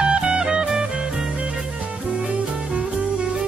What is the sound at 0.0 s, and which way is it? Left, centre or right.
Music, right.